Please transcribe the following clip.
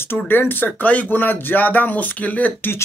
Student से कई गुना ज्यादा मुश्किलें टीचर।